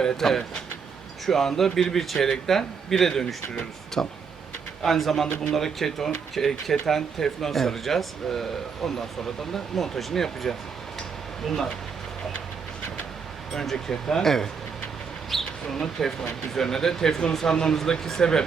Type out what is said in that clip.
Evet. Şu anda 1-1 çeyrekten 1'e dönüştürüyoruz. Tamam. Aynı zamanda bunlara keten, teflon saracağız. Ondan sonra da montajını yapacağız. Bunlar önce keten, sonra teflon. Üzerine de teflon sarmamızdaki sebep.